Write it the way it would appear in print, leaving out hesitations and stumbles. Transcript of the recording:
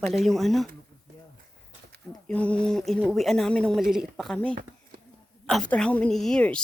Pala yung ano, yung inuuwian namin nung maliliit pa kami. After how many years?